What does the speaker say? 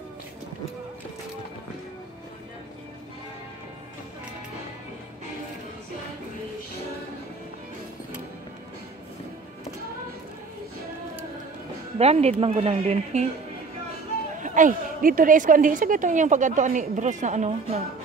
Branded man gunang din he. Ay, dito na isko andi sa gatong iyang pag-adto ni Bruce na ano na.